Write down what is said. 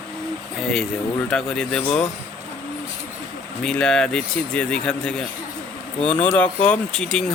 এই যে উল্টা করে দেব, মিলায়া দিচ্ছি যে যেখান থেকে কোনো রকম চিটিং।